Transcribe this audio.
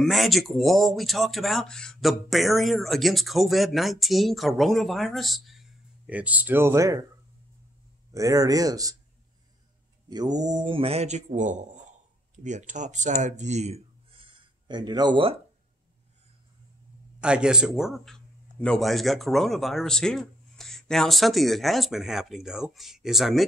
Magic wall we talked about, the barrier against COVID-19, coronavirus, it's still there. There it is. The old magic wall. Give you a topside view. And you know what? I guess it worked. Nobody's got coronavirus here. Now, something that has been happening, though, is I mentioned